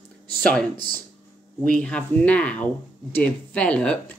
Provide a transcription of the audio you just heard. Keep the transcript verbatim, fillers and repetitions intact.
Science. We have now developed.